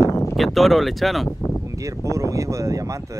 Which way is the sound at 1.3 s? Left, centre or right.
Left.